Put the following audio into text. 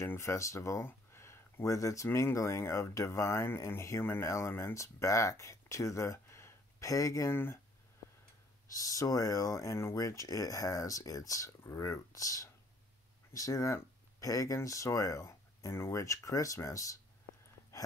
Festival, with its mingling of divine and human elements, back to the pagan soil in which it has its roots. You see that? Pagan soil in which Christmas